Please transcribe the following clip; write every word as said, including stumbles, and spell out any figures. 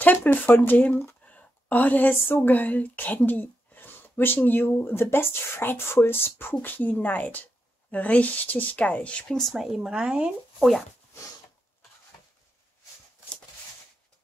Tempel von dem. Oh, der ist so geil. Candy. Wishing you the best frightful spooky night. Richtig geil. Ich spring's mal eben rein. Oh ja.